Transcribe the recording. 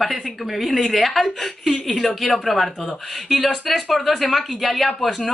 Parece que me viene ideal y lo quiero probar todo. Y los 3x2 de Maquillalia, pues no